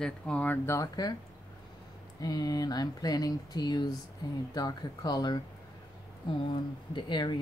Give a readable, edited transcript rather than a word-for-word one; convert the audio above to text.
That are darker, and I'm planning to use a darker color on the area.